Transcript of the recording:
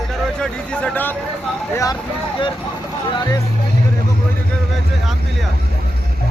এটা রয়েছে DG set up, AR মিউজিকের, ARS মিউজিকের এবং ওইদিকে রয়েছে অ্যাম্পিলিয়ার।